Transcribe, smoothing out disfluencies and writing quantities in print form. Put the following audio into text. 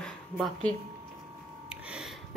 बाकी।